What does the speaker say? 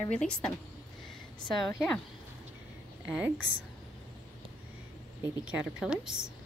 Release them. So yeah, eggs, baby caterpillars.